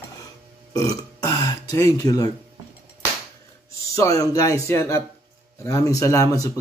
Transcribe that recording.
Thank you, Lord. So, yun guys, yan. At maraming salamat sa